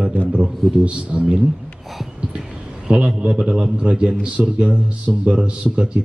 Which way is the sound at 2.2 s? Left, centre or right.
Right.